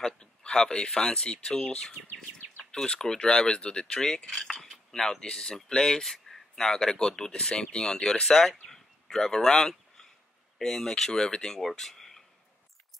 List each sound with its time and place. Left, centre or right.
0.0 s speech: centre
8.5 s a sound: centre
10.6 s speech: centre